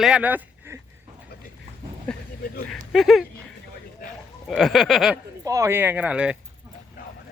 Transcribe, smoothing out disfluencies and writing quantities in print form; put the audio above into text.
แล่นแล้ว ป้อแหงขนาดเลย